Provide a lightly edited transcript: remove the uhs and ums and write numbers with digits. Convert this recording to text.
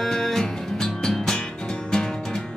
(no speech)